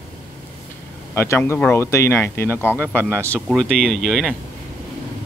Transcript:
Ở trong cái property này thì nó có cái phần là security ở dưới này.